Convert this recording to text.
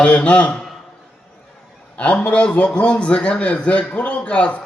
না। আমরা যখন যেখানে যে কোনো কাজ।